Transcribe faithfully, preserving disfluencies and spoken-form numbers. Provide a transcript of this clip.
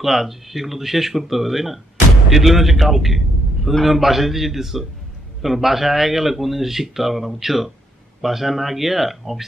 কাজ সেগুলো তো শেষ করতে হবে, তাই না? ডেডলাইন হচ্ছে কালকে। তো তুমি এখন বাসায় যেতে যেতেছো, কারণ বাসায় আয়া গেলে কোনো জিনিস শিখতে পারবে না, বুঝছো? বাসায় না গিয়া অফিস।